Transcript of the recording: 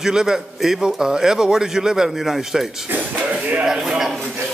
You live at, Eva, where did you live at in the United States?